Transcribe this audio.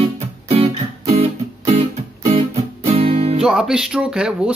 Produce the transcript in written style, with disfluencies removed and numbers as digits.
जो up stroke है वो